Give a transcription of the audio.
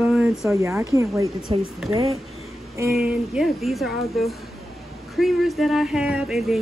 So yeah, I can't wait to taste that. And yeah, these are all the creamers that I have. And then